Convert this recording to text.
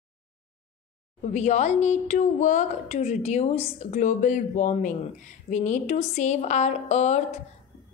We all need to work to reduce global warming. We need to save our earth.